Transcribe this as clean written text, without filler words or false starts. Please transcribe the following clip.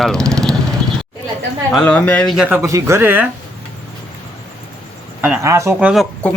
હાલો હાલો, અમે આવી ગયા હતા પછી ઘરે. અને આ છોકરો તો કોક.